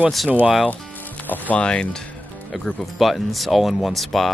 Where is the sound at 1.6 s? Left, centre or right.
Left.